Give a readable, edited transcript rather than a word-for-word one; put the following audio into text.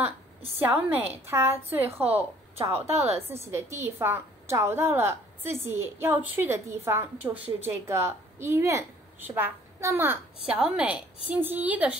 小美她最后找到了自己的地方，找到了自己要去的地方，就是这个医院，是吧？那么小美星期一的时